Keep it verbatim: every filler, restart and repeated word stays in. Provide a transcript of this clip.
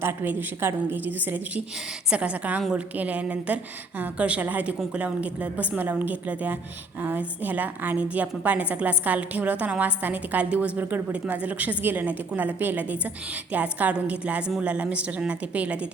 आठव्या दिवशी काढून घ्यायची. दुसऱ्या दिवशी सकाळ सकाळ आंघोळ केल्यानंतर कळशाला हळदी कुंकू लावून घेतलं, भस्म लावून घेतलं त्या ह्याला. आणि जे आपण पाण्याचा ग्लास काल ठेवला होता ना वाचताना, ते काल दिवसभर गडबडीत माझं लक्षच गेलं नाही ते कुणाला प्यायला द्यायचं, ते आज काढून घेतलं. आज मुलाला मिस्टरांना ते प्यायला देते.